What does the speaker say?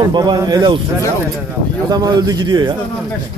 Baban ele olsun ya. Adama öldü gidiyor ya.